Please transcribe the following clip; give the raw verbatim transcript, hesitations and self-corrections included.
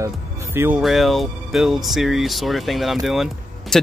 Fuel rail build series sort of thing that I'm doing.